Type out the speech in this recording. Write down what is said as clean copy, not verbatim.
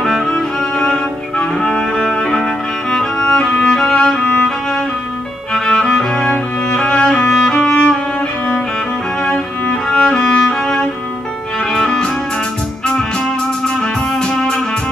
(no speech)